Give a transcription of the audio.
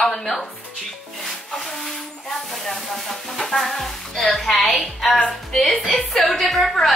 Almond milk. Cheap. Okay, this is so different for us.